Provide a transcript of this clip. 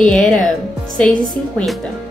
Era R$ 6,50.